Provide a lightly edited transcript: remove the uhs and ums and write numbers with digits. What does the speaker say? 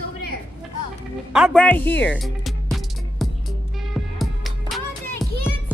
Over there. I'm right here.